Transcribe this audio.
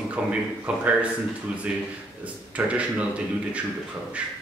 In comparison to the traditional diluted shoot approach.